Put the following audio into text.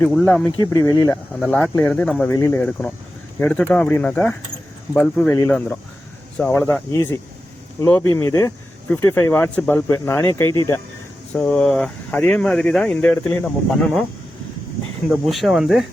இப்படி உள்ளே அமுக்கி இப்படி வெளியில் அந்த லாக்கில் இருந்து நம்ம வெளியில் எடுக்கணும். எடுத்துட்டோம் அப்படின்னாக்கா பல்பு வெளியில் வந்துடும். ஸோ அவ்வளோதான், easy. Low beam இது 55 வாட்ஸ் பல்பு நானே கைட்டிட்டேன். ஸோ அதே மாதிரி தான் இந்த இடத்துலையும் நம்ம பண்ணணும். இந்த புஷ்ஷை வந்து